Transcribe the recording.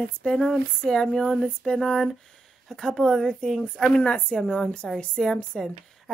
It's been on Samuel, and it's been on a couple other things. I mean, not Samuel, I'm sorry, Samson.